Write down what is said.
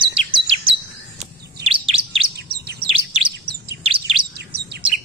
(no speech)